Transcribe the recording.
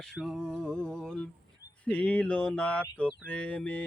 ছিল না তো প্রেমে।